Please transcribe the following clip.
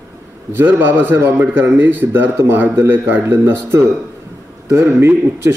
जर बाबासाहेब आंबेडकरांनी सिद्धार्थ महाविद्यालय काढलं नसतं तर मी उच्च